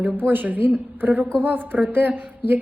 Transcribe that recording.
Божу, він пророкував про те,